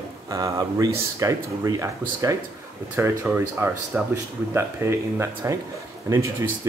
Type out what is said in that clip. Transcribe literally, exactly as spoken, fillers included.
uh, re-scaped or re-aquascaped. The territories are established with that pair in that tank, and introduce